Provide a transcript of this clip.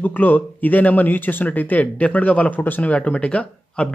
ఫేస్బుక్లో ఇదే నెంబర్ని యూజ్ చేస్తున్నట్టయితే డెఫినెట్గా వాళ్ళ ఫొటోస్ అనేవి ఆటోమేటిక్గా అప్డేట్.